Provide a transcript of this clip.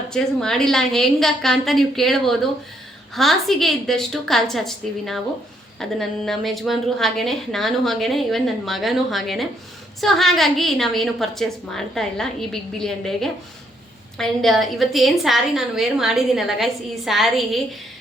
Purchase ಮಾಡಿಲ್ಲ ಹೆಂಗಕ್ಕ ಅಂತ ನೀವು ಕೇಳ್ಬೋದು. ಹಾಸಿಗೆ ಇದ್ದಷ್ಟು ಕಾಲು ಚಾಚ್ತೀವಿ ನಾವು. ಅದು ನನ್ನ ಯಜಮಾನ್ರು ಹಾಗೇನೆ, ನಾನು ಹಾಗೇನೆ, ಇವನ್ ನನ್ನ ಮಗನೂ ಹಾಗೇನೆ. ಸೊ ಹಾಗಾಗಿ ನಾವೇನು ಪರ್ಚೇಸ್ ಮಾಡ್ತಾ ಇಲ್ಲ ಈ ಬಿಗ್ ಬಿಲಿಯನ್ ಡೇಗೆ. ಆ್ಯಂಡ್ ಇವತ್ತು ಏನು ಸ್ಯಾರಿ ನಾನು ವೇರ್ ಮಾಡಿದ್ದೀನಲ್ಲ ಗೈಸ್, ಈ ಸ್ಯಾರಿ.